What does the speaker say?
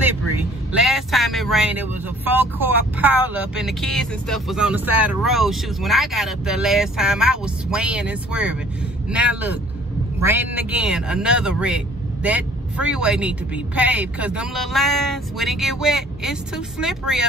Slippery. Last time it rained, it was a 4-car pile up and the kids and stuff was on the side of the road. Shoots, when I got up there last time, I was swaying and swerving. Now look, raining again, another wreck. That freeway need to be paved because them little lines, when it get wet, it's too slippery.